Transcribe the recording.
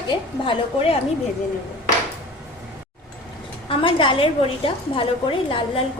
ভালো করে আমি ভেজে নেব। আমার ডালের বড়িটা ভালো করে লাল লাল।